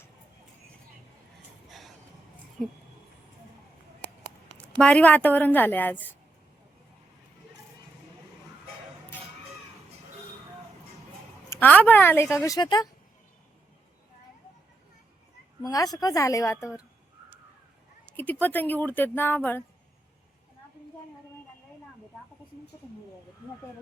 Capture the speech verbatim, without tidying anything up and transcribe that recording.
भारी वातावरण झालंय आज. आभाळ आलंय का ग श्वेता? मग असं का झालंय वातावरण? किती पतंगी उडतेत ना आभाळ.